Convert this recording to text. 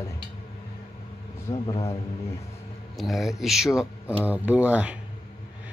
Забрали. Еще была.